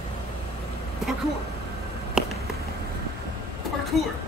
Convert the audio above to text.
Parkour! Parkour!